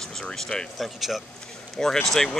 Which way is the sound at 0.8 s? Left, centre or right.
Centre.